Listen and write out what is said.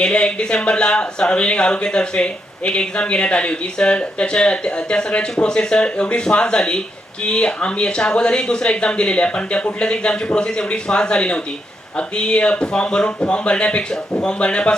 गेल्या 1 डिसेंबरला सार्वजनिक आरोग्यतर्फे एक एक्झाम घेण्यात आली होती सर. त्या सगळ्याची प्रोसेस सर एवढी फास्ट झाली की आम्ही याच्या अगोदरही दुसऱ्या एक्झाम दिलेल्या आहे, पण त्या कुठल्याच एक्झामची प्रोसेस एवढी फास्ट झाली नव्हती. अगदी फॉर्म भरण्यापासून.